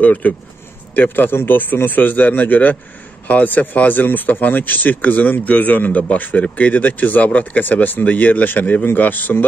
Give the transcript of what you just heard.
Örtüb. Deputatın dostunun sözlərinə görə hadisə Fazil Mustafanın kiçik qızının gözü önündə baş verib. Qeyd edək ki, Zabrat qəsəbəsində yerləşən evin qarşısında.